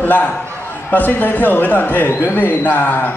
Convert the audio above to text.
Lạ. Và xin giới thiệu với toàn thể quý vị là.